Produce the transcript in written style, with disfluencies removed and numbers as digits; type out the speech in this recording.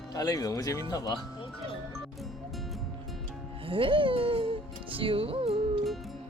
딸내미 너무 재밌나봐. 지우.